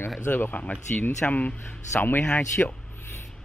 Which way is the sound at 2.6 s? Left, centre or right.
Left.